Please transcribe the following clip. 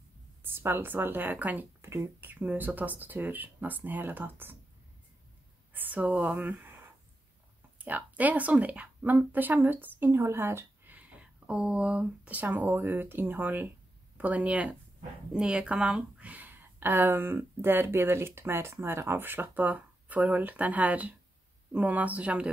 Spille så veldig. Jeg kan ikke bruke mus og tastatur nesten i hele tatt. Så ja, det er som det er. Men det kommer ut innhold her. Og det kommer òg ut innhold på den nye kanalen. Der blir det litt mer sånn her avslappa forhold. Den her måneden så kommer det jo.